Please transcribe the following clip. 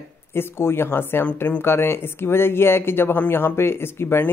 इसको यहाँ से हम ट्रिम कर रहे हैं। इसकी वजह यह है कि जब हम यहाँ पे इसकी बेंडिंग